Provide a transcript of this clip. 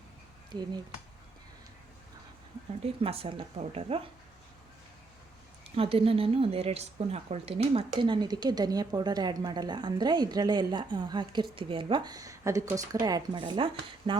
ಏನಿಲ್ಲ ನೋಡಿ, ಮಸಾಲ ಪೌಡರು ಅದನ್ನು ನಾನು ಒಂದು 2 ಸ್ಪೂನ್ ಹಾಕ್ಕೊಳ್ತೀನಿ. ಮತ್ತು ನಾನು ಇದಕ್ಕೆ ಧನಿಯಾ ಪೌಡರ್ ಆ್ಯಡ್ ಮಾಡಲ್ಲ, ಅಂದರೆ ಇದರಲ್ಲೇ ಎಲ್ಲ ಹಾಕಿರ್ತೀವಿ ಅಲ್ವಾ, ಅದಕ್ಕೋಸ್ಕರ ಆ್ಯಡ್ ಮಾಡಲ್ಲ ನಾವು.